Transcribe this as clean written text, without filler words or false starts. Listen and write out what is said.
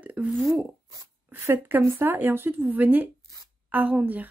Vous faites comme ça et ensuite vous venez arrondir.